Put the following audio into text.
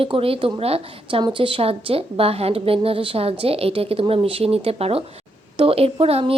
করে তোমরা চামচের সাহায্যে বা হ্যান্ড ব্লেন্ডারের সাহায্যে এটাকে তোমরা মিশিয়ে নিতে পারো। তো এরপর আমি